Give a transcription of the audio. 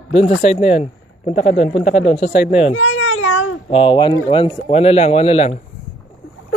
Doon sa side na yon. Punta ka doon sa side na yon. Isa na lang. Oh, one, one, one na lang, one na lang.